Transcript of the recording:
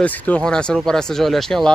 Eski to'yxonasi ro'parasida joylashgan.